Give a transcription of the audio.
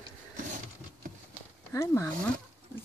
Hi, Mama.